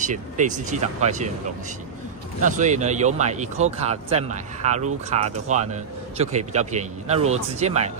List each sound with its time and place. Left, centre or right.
0.0 s speech: right
2.4 s speech: right